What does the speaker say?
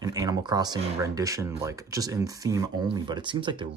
an Animal Crossing rendition, like just in theme only, but it seems like they're